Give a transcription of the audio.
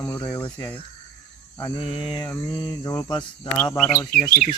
मूळ रहिवासी आहे आणि मी जवळपास 10-12 वर्ष या शेती.